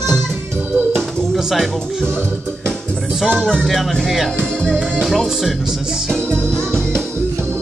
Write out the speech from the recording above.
All disabled, but it's all down in here. Control surfaces.